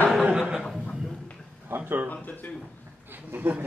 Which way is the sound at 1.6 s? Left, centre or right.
Right.